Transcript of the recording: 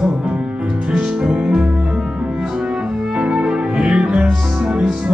Twist.